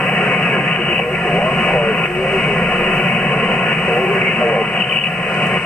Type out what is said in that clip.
32 Sugar Delta 150, already hello.